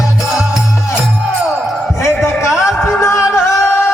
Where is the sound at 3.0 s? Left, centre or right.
Left.